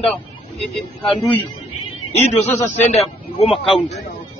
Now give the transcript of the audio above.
Kanduyi. Hii ndio sasa center ya Bungoma County.